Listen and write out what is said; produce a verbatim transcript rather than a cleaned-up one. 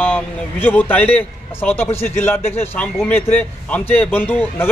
विजयभाऊ तायडे, सावता परिषद जिल्हाध्यक्ष श्यामभाऊ मेत्रे, आमचे बंधू नगर.